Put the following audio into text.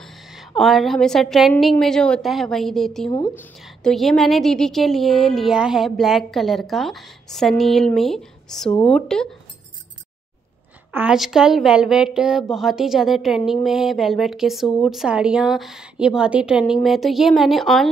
और हमेशा ट्रेंडिंग में जो होता है वही देती हूँ। तो ये मैंने दीदी के लिए लिया है ब्लैक कलर का सनील में सूट। आजकल वेलवेट बहुत ही ज़्यादा ट्रेंडिंग में है, वेलवेट के सूट, साड़ियाँ ये बहुत ही ट्रेंडिंग में है। तो ये मैंने।